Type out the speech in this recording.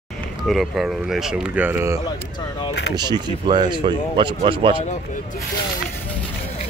What up, Power Nation? We got Nishiki Blast for you. Watch it, watch it, watch it.